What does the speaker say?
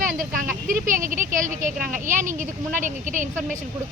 வந்திருக்காங்க. திருப்பி எங்ககிட்ட கேள்வி கேட்குறாங்க, ஏன் நீங்கள் இதுக்கு முன்னாடி எங்ககிட்ட இன்ஃபர்மேஷன் கொடுக்கல?